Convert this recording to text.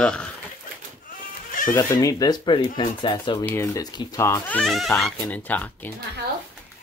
Ugh. We got to meet this pretty princess over here and just keep talking and talking and talking. Want help?